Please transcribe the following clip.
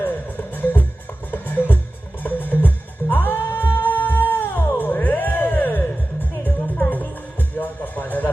อ้าว เฮ้ ไม่รู้ว่าป่านนี้ ย้อนกลับไปนะครับ